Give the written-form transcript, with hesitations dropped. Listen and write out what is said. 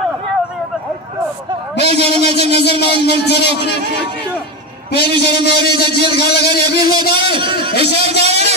ٻئي جوڙ ۾ اچي نظر محمد ملٿرو. پهرين جوڙ ۾ وري اچي جيئن خان لغاري حبيب الله ٻارڙ هوشيار ٻارڙ.